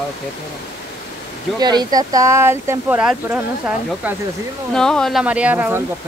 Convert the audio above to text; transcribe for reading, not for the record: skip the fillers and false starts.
Que ahorita está el temporal, pero no sale. Yo casi así no. No, la María Raúl.